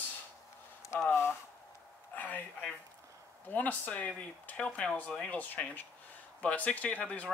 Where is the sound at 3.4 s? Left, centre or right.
Left.